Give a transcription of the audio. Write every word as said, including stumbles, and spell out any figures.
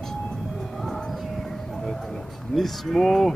Da ist noch Nismo.